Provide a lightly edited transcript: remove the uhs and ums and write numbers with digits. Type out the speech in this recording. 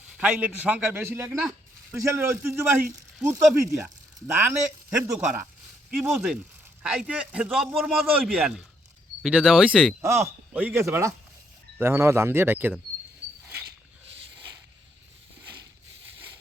খাইলে একটু সংখ্যা বেশি লাগে না। বরিশালের ঐতিহ্যবাহী পুতো পিঠিয়া ধানে হেদ্দ করা, কি বোঝেন, খাইতে জব্বর মজা হইবে আনে। পিঠা দেওয়া হয়েছে? হ্যাঁ, হয়ে গেছে বেড়া। তো এখন আবার ধান দিয়ে ডাকিয়ে দেন।